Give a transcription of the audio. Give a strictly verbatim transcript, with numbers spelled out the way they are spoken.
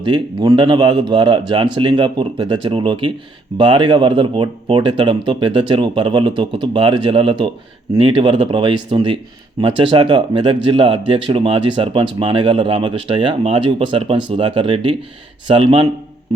గుండన్నవాగు ద్వారా ఝాన్సీలింగాపూర్ పెద్ద చెరువులోకి భారీగా వరదలు పో పోటెత్తడంతో పెద్ద చెరువు పరవళ్లు తొక్కుతూ భారీ జలాలతో నీటి వరద ప్రవహిస్తుంది. మత్స్యశాఖ మెదక్ జిల్లా అధ్యక్షుడు మాజీ సర్పంచ్ మానేగాల రామకృష్ణయ్య, మాజీ ఉప సర్పంచ్ సుధాకర్ రెడ్డి, సల్మాన్.